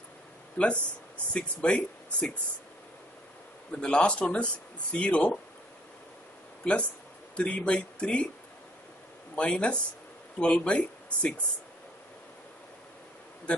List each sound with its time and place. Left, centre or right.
0.6 s speech: left
1.3 s speech: centre
3.7 s speech: centre
6.6 s speech: left
9.3 s speech: centre